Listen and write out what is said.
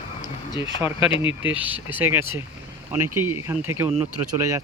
যে সরকারি নির্দেশ এসে গেছে, অনেকেই এখান থেকে অন্যত্র চলে যাচ্ছে।